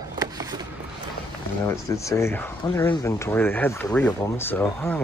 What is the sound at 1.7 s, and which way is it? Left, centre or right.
Speech, centre.